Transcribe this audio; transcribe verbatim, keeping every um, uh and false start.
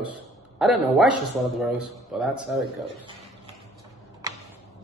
I don't know why she swallowed the rose, but that's how it goes.